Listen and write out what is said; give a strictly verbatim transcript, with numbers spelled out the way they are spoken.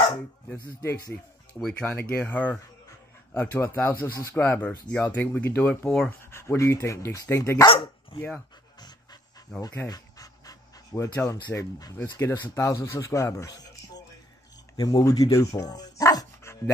This is Dixie. We're trying to get her up to a thousand subscribers. Y'all think we can do it for her? What do you think, Dixie? Think they can do it? Yeah. Okay. We'll tell them, say, let's get us a thousand subscribers. Then what would you do for them?